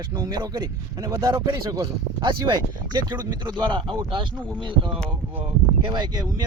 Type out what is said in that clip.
ટાસનો ઉમેરો કરી અને વધારો કરી શકો છો. આ સિવાય જે ખેડૂત મિત્રો દ્વારા આવું ટાસનું કહેવાય કે ઉમેરો.